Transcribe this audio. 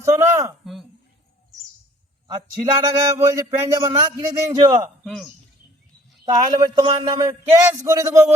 শোনো, আর ছিলাটাকে বলছে প্যান্ট জামা না কিনে দিনছ, তাহলে বলছে তোমার নামে কেস করে দেবো।